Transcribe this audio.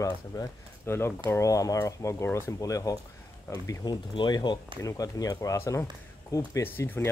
আছে। ধৰি লওক গঁড়, আমাৰ অসমৰ গঁড়ৰ চিম্বলেই হওক, বিহু ঢোলেই হওক, কেনেকুৱা ধুনীয়া কৰা আছে ন, খুব বেছি ধুনীয়া।